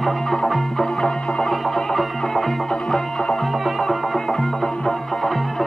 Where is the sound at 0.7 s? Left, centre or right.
Centre.